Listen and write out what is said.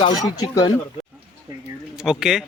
गावठी chicken. Okay.